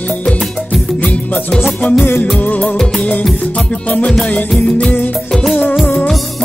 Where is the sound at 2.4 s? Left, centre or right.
Left.